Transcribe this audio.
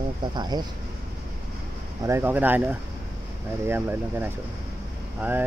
Ta thải hết. Ở đây có cái đai nữa. Đây để em lấy luôn cái này xuống. Đấy.